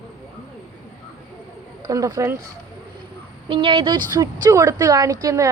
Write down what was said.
കണ്ടോ ഫ്രണ്ട്സ്, ഇനി ഞാൻ ഇതൊരു സ്വിച്ച് കൊടുത്ത് കാണിക്കുന്ന.